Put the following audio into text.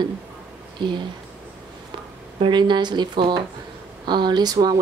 Yeah, very nicely for this one.